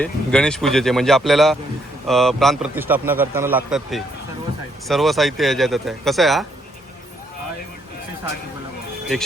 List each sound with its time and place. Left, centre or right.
0.0 s speech: centre